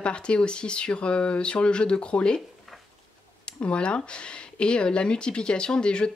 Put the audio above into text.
Aparté aussi sur le jeu de Crowley. Voilà. Et la multiplication des jeux de